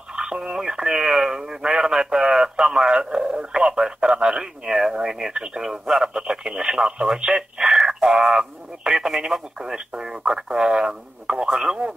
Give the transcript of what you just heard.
Смысле, наверное, это самая слабая сторона жизни, имеется в виду заработок, именно финансовая часть. При этом я не могу сказать, что как-то плохо живу.